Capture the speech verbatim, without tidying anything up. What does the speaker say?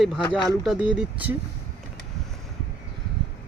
এই ভাজা আলুটা দিয়ে দিচ্ছি।